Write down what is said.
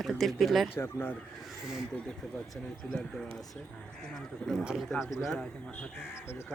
ভারতের পিলার। হচ্ছে আপনার সীমান্তে দেখতে পাচ্ছেন, এই পিলার দেওয়া আছে, এটা ভারতের পিলার।